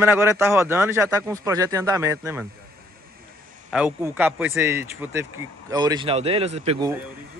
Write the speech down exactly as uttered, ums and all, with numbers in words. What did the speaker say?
Agora tá rodando e já tá com os projetos em andamento, né, mano? Aí o, o capô, você, tipo, teve que... É o original dele ou você pegou? É original.